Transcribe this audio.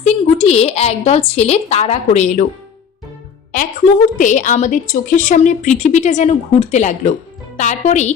দিন গুটিয়ে একদল ছেলে তাড়া করে এলো। এক মুহূর্তে আমাদের চোখের সামনে পৃথিবীটা যেন ঘুরতে লাগলো। তারপরেই।